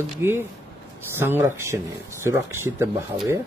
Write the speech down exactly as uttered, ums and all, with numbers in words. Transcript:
සංරක්ෂණය, සුරක්ෂිත භාවය.